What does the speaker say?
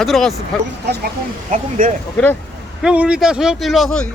다 들어갔어. 여기서 다시 바꾸면 돼. 어, 그래? 그럼 우리 이따 저녁 때 일로 와서.